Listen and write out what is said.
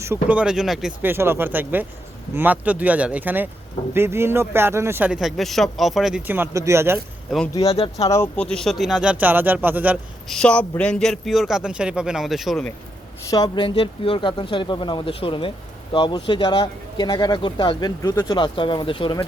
শুক্রবারের জন্য একটি স্পেশাল অফার থাকবে মাত্র 2000। এখানে বিভিন্ন প্যাটার্নের শাড়ি থাকবে, সব অফারে দিচ্ছি মাত্র 2000। এবং 2000 ছাড়াও 2500, 3000, 4000, 5000 সব রেঞ্জের পিওর কাতান শাড়ি পাবেন আমাদের শোরুমে। সব রেঞ্জের পিওর কাতান শাড়ি পাবেন আমাদের শোরুমে। তো অবশ্যই যারা কেনাকাটা করতে আসবেন দ্রুত চলে আসতে হবে আমাদের শোরুমে।